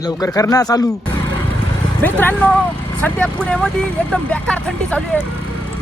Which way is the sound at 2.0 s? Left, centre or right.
Centre.